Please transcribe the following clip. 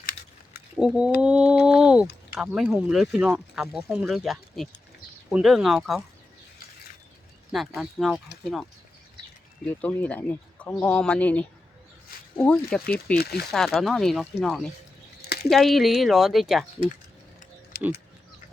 โอ้โห กำไม่หุ่มเลยพี่น้อง กำบ่หุ่มเลยจ้ะ นี่ พุ้นเด้อเงาเขา นั่น นั่นเงาเขาพี่น้อง อยู่ตรงนี้แหละนี่ เขางอมานี่นี่ อุ้ย จะกี่ปีกี่ชาติแล้วเนาะนี่เนาะพี่น้องนี่ ใหญ่อีหลีหลอเด้อจ้ะ นี่